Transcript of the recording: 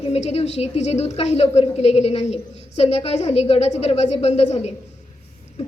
मोहिमेच्या दिवशी तिचे दूध काही लवकर विकले गेले नाही. संध्याकाळ झाली, गडाचे दरवाजे बंद झाले.